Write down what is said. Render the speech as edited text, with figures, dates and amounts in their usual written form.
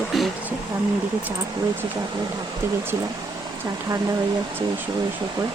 পড়ছে। আমি এদিকে চা করেছি, চা করে ডাকতে গেছিলাম, চা ঠান্ডা হয়ে যাচ্ছে, এসো এসো করে।